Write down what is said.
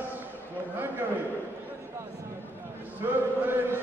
From Hungary. Third place.